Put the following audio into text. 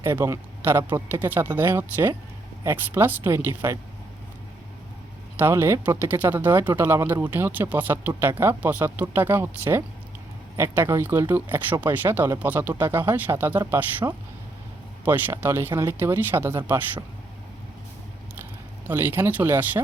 এবং তারা প্রত্যেকে চাঁদা দেয় হচ্ছে x plus 25। তাহলে প্রত্যেকে চাঁদা দেওয়ায় টোটাল আমাদের উঠে হচ্ছে 75 টাকা। 75 টাকা হচ্ছে 1 টাকা ইকুয়াল টু 100 পয়সা, তাহলে 75 টাকা হয় 7500 পয়সা। তাহলে এখানে লিখতে পারি 7500। তাহলে এখানে চলে আসে।